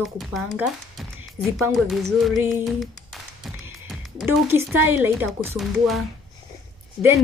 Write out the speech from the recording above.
Kupanga zipangwe vizuri, ndo ukistyle haitakusumbua. Then.